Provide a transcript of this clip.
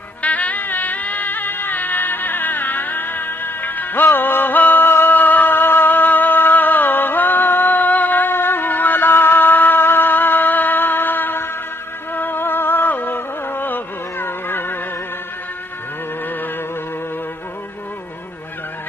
هو.